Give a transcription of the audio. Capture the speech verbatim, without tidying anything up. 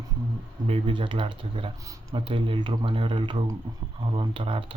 Baby ಜಗಳ ಆಡ್ತಿದ್ದೀರ. ಮತ್ತು ಇಲ್ಲಿ ಎಲ್ಲರೂ ಮನೆಯವರೆಲ್ಲರೂ ಅವ್ರು ಒಂಥರ ಆಡ್ತಾರೆ.